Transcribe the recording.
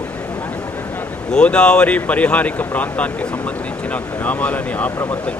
గోదావరి పరిహారిక ప్రాంతానికి సంబంధించిన గ్రామాలని అప్రమత్తం.